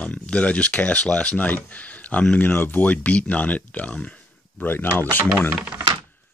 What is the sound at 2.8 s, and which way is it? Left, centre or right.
Speech, left.